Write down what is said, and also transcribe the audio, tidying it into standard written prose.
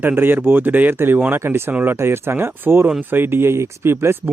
And rear both tyre தெளிவான condition உள்ள tyres தாங்க. 415 DI XP plus.